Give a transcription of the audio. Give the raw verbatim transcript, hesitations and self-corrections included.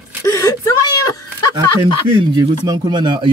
Sobayima. I can feel nje ukuthi mangikhuluma na.